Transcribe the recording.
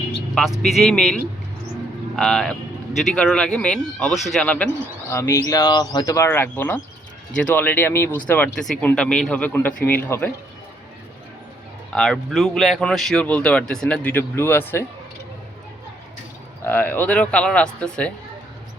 5 পিসেই mail. যদি কারো লাগে মেল অবশ্যই জানাবেন। আমি এগুলা হয়তো বা আর রাখবো না, যেহেতু অলরেডি আমি বুঝতে পারতেছি কোনটা মেল হবে কোনটা ফিমেল হবে। আর ব্লুগুলো এখনও শিওর বলতে পারতেছি না, দুইটা ব্লু আছে, ওদেরও কালার আসতেছে।